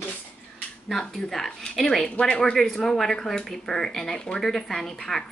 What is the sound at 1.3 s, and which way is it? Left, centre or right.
Speech, centre.